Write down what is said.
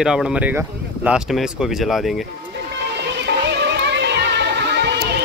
रावण मरेगा, लास्ट में इसको भी जला देंगे।